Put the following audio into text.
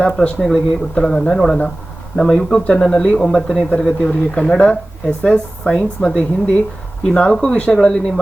ಪ್ರಶ್ನೆಗಳಿಗೆ ಉತ್ತರಗಳನ್ನು ನೋಡೋಣ. ನಮ್ಮ ಯೂಟ್ಯೂಬ್ ಚಾನಲ್ನಲ್ಲಿ 9ನೇ ತರಗತಿಯವರಿಗೆ ಕನ್ನಡ, SS, science ಮತ್ತು ಹಿಂದಿ ಈ ನಾಲ್ಕು ವಿಷಯಗಳಲ್ಲಿ ನಿಮ್ಮ.